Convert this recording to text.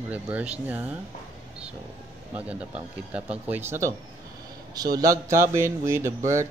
Reverse niya. So, maganda pa ang kita pang coins na to. So, log cabin with the birth.